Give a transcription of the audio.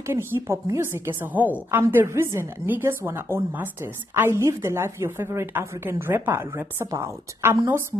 Hip-hop music as a whole. I'm the reason niggas wanna own masters. I live the life your favorite African rapper raps about. I'm no